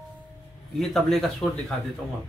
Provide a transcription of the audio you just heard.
ये तबले का सुर दिखा देता हूँ आपको।